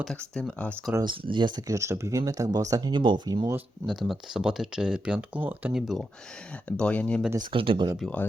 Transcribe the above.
Tak z tym, a skoro jest takie rzeczy robię filmy, tak, bo ostatnio nie było filmu na temat soboty czy piątku, to nie było, bo ja nie będę z każdego robił, ale.